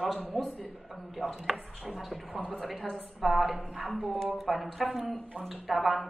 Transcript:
Charlotte Moos, die auch den Text geschrieben hatte, die du vorhin kurz erwähnt hattest, war in Hamburg bei einem Treffen und da waren